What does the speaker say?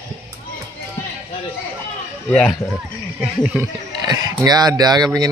Ya. Nggak ada, kepingin.